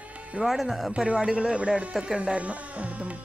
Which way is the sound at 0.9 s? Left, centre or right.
Right.